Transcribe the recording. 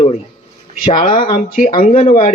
शाळा आमची अंगणवाडी.